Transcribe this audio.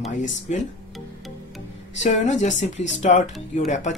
MySQL. So just simply start your Apache.